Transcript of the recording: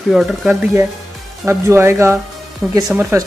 Pre order कर दिया है। अब जो आएगा, क्योंकि समर फेस्ट।